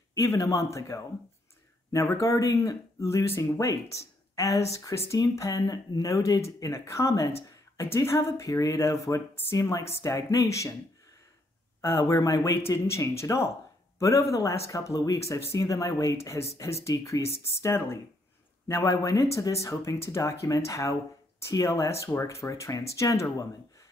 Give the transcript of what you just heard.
even a month ago. Now, regarding losing weight, as Christine Penn noted in a comment, I did have a period of what seemed like stagnation, where my weight didn't change at all. But over the last couple of weeks, I've seen that my weight has decreased steadily. Now, I went into this hoping to document how TLS worked for a transgender woman.